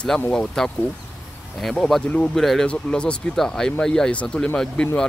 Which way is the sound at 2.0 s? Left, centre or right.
Centre.